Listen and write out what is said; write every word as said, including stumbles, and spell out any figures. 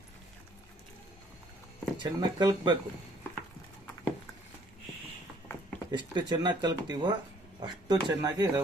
ಚೆನ್ನಾಗಿ ಕಲಕಬೇಕು. ಎಷ್ಟು ಚೆನ್ನಾಗಿ ಕಲಕ್ತೀವೋ ಅಷ್ಟು ಚೆನ್ನಾಗಿ.